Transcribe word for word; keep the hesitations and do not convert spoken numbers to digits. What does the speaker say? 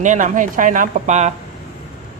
แนะนำให้ใช้น้ำประปา